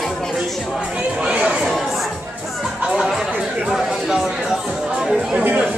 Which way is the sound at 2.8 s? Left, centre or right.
Centre.